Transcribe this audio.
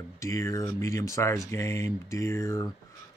Deer, medium-sized game, deer.